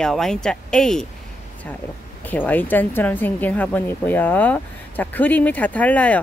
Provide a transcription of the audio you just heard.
와인잔 A. 자, 이렇게 와인잔처럼 생긴 화분이고요. 자, 그림이 다 달라요.